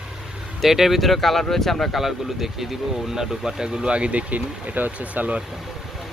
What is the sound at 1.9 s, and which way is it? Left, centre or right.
Speech, centre.